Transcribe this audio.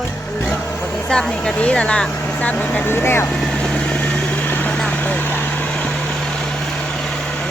ย ได้ซ้ำนี่ก็ดีแล้วล่ะ ได้ซ้ำนี่ก็ดีแล้ว มานำเลยจ้ะ